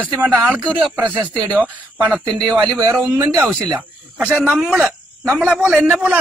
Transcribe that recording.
വേണ്ട, ആൾക്കൊരു പ്രശസ്തിയുടെയോ പണത്തിന്റെയോ അല്ലെങ്കിൽ വേറെ ഒന്നിന്റെ ആവശ്യമില്ല. പക്ഷെ നമ്മളെ പോലെ എന്നെ പോലെ.